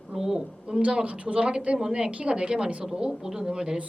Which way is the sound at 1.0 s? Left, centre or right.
Right.